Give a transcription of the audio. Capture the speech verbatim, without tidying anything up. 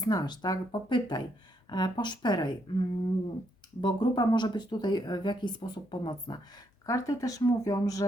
Znasz, tak? Popytaj, poszperaj, bo grupa może być tutaj w jakiś sposób pomocna. Karty też mówią, że